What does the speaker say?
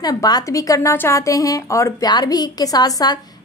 बात भी करना चाहते हैं और प्यार भी के साथ साथ।